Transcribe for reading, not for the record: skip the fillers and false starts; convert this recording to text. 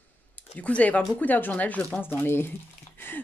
Du coup, vous allez voir beaucoup d'art journal, je pense, dans les